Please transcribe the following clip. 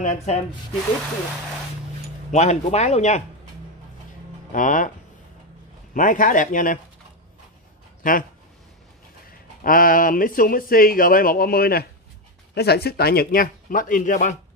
Anh em xem chi tiết ngoại hình của máy luôn nha. Đó. Máy khá đẹp nha anh em ha. Mitsubishi GB130 nè, nó sản xuất tại Nhật nha, made in Japan.